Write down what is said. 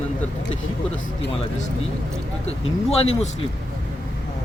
नंतर तिथं ही परिस्थिती मला दिसली की तिथं हिंदू आणि मुस्लिम.